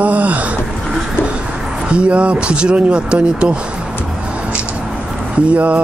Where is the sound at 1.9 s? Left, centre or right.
Right.